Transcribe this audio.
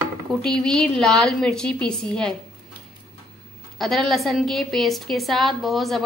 कुटी हुई लाल मिर्ची पीसी है। अदरक लहसुन के पेस्ट के साथ बहुत।